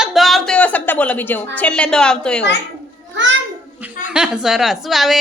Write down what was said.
દ આવતો એવો શબ્દ બોલો બીજો, છેલ્લે દ આવતો એવો. સરસ. શું આવે?